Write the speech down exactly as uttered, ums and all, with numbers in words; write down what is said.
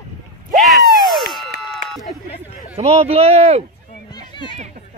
Yes! Come on, Blue!